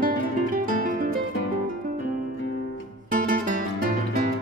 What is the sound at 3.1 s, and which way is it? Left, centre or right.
Music, right.